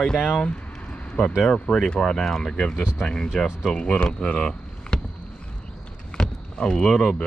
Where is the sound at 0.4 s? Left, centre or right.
Left.